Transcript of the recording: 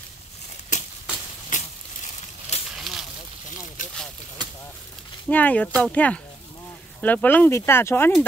Nhà yếu tàu thế. Lỡ bờ lăng đi ta cho anh.